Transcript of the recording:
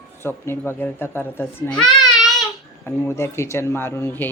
स्वप्नील वगैरे तर करतच नाही, पण मी उद्या किचन मारून घेईन.